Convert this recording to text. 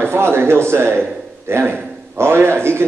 My father, he'll say, "Danny, oh yeah, he can."